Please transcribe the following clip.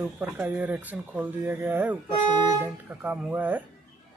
ऊपर का ये रेक्सिन खोल दिया गया है, ऊपर से भी डेंट का काम हुआ है।